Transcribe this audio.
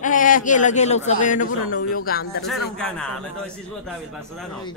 Quello lo sapevano pure noi, io canto. C'era un canale dove si svuotava il vaso da notte.